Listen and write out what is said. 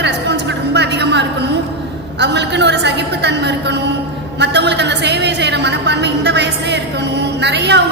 Responsibility ரொம்ப அதிகமாக இருக்கணும். அவங்களுக்குன்னு ஒரு சகிப்புத்தன்மை இருக்கணும். மற்றவங்களுக்கு அந்த சேவை செய்கிற மனப்பான்மை இந்த வயசுலேயே இருக்கணும். நிறைய அவங்க.